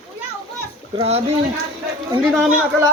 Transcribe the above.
Grabe. Hindi namin akala.